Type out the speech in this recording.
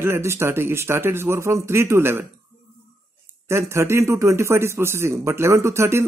At the starting, it started its work from 3 to 11. Then 13 to 25 it is processing, but 11 to 13